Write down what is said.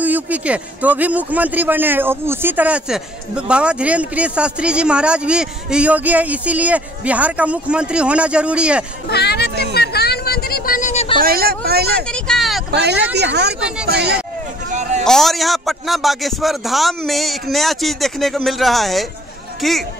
UP के, तो भी मुख्यमंत्री बने हैं। और उसी तरह से बाबा धीरेन्द्र कृष्ण शास्त्री जी महाराज भी योगी है, इसीलिए बिहार का मुख्यमंत्री होना जरूरी है। भारत के प्रधानमंत्री बनेंगे पहले बिहार को पहले। और यहाँ पटना बागेश्वर धाम में एक नया चीज देखने को मिल रहा है कि।